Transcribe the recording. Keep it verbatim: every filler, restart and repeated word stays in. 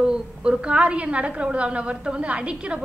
ஒரு காரியம் நடக்கிற பொழுது, அவனை ஒருத்தன் வந்து அடிக்கிற.